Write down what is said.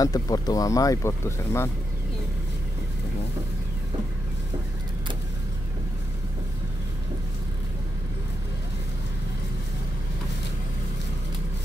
Por tu mamá y por tus hermanos. Sí.